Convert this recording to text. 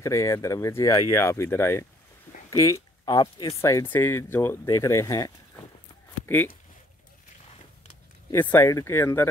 देख रहे हैं धर्मवीर जी, आइए आप इधर आए, कि आप इस साइड से जो देख रहे हैं कि इस साइड के अंदर।